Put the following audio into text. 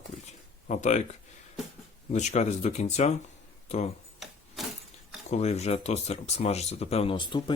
А так як дочекатись до кінця, то коли вже тостер обсмажиться до певного ступеня,